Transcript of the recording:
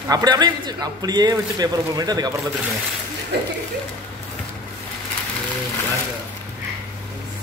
அப்படியே வச்சு paper open பண்ணிட்டு அதுக்கப்புறம் தான் திரும்புங்க.